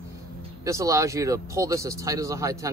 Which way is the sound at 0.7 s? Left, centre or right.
Centre.